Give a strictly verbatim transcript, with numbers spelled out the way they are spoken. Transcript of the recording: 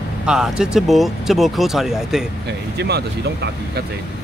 啊，这这无这无考察伫内底。嘿，伊这马就是拢家己较济。